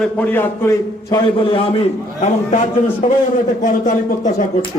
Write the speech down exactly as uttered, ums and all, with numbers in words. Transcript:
ফরিয়াদ করি, সবাই বলি আমিন। এবং তার জন্য সবাই আমরা একটা করতালি প্রত্যাশা করছি।